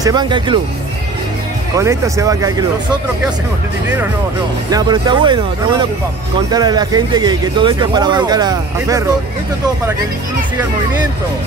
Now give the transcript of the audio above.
Se banca el club. Con esto se banca el club. Nosotros qué hacemos el dinero, no. No, pero está bueno contar a la gente que todo esto es para bancar a Ferro. Esto es todo para que el club siga el movimiento.